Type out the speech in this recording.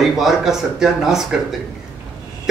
परिवार का सत्यानाश कर देंगे।